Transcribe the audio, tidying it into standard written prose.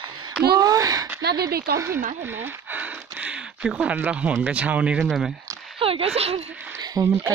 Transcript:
โอ๊ย น่าบีบีกองหิมะเห็นไหม พี่ขวัญเราโหนกระเช้านี้ขึ้นไปไหม เฮ้ยก็ใช่ โอ้ยมันไกล